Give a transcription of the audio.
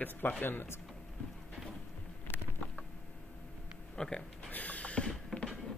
Gets plugged in. It's okay.